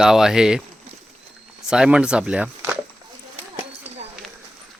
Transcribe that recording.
गाव आहे सायमंड्स आपल्या.